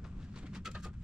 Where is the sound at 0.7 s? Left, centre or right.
Centre.